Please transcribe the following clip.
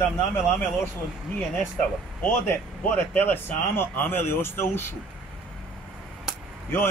Na Amel, Amel ošlo, nije nestalo. Ode gore tele samo, Amel je ostao u šupi. Joj.